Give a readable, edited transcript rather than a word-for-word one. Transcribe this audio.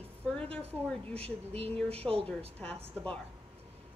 Further forward, you should lean your shoulders past the bar.